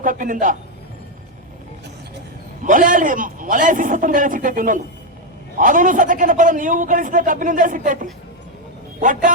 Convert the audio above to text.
ಕಬ್ಬಿನಿಂದ. ಮೊಲಾಸಿಸ್ ಅಂತ ಹೇಳಿ ಸಿಗ್ತೈತಿ ಇನ್ನೊಂದು. ಅದನ್ನು ಸತಕ್ಕೇನಪ್ಪ, ನೀವು ಗಳಿಸಿದ ಕಬ್ಬಿನಿಂದ ಸಿಗ್ತೈತಿ. ಒಟ್ಟ.